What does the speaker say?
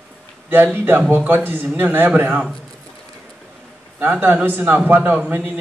Their leader for cultism name na Abraham. Na that I know say na father of many.